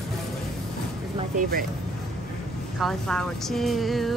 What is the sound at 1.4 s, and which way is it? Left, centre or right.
Speech, right.